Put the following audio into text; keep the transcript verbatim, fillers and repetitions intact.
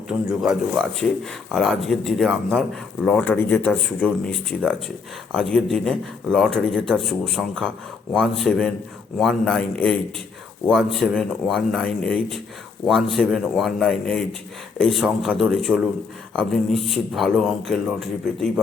নতুন যোগাযোগ আছে। আর আজকের দিনে আপনার লটারি জেতার সুযোগ নিশ্চিত আছে। আজকের দিনে লটারি জেতার শুভ সংখ্যা one seven one nine eight, one seven one nine eight, one seven one nine eight. এই সংখ্যা ধরে চলুন, আপনি নিশ্চিত ভালো অঙ্কের লটারি পেতেই।